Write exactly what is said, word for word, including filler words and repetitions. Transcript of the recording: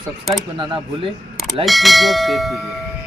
Subscribe करना ना भूलें, लाइक कीजिए और शेयर कीजिए।